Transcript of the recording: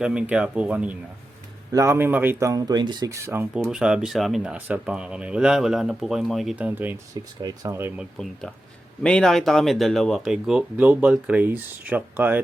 Kaming Quiapo kanina. Wala kaming makitang 26. Ang puro sabi sa amin, naasar pa nga kami. Wala na po kayong makikita ng 26 kahit saan kayo magpunta. May nakita kami dalawa kay Global Craze tsaka.